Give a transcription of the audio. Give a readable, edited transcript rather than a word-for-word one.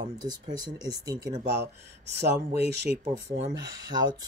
This person is thinking about some way, shape, or form how